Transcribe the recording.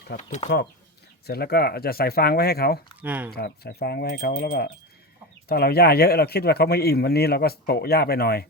ครับทุกคอกเสร็จแล้วก็จะใส่ฟางไว้ให้เขา ครับใส่ฟางไว้ให้เขาแล้วก็ ถ้าเราหญ้าเยอะเราคิดว่าเขาไม่อิ่มวันนี้เราก็โปะหญ้าไปหน่อย